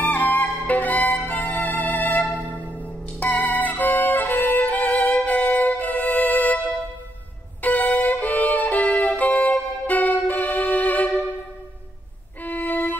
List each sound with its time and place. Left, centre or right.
0.0 s music: left
4.4 s violin: left
7.6 s violin: left
12.4 s violin: left